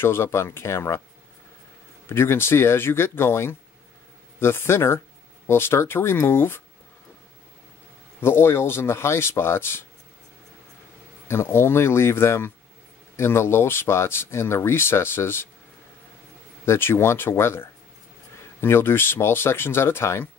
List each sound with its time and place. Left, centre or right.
0.0 s speech: left
2.0 s speech: left
8.2 s speech: left
11.2 s speech: left
16.6 s speech: left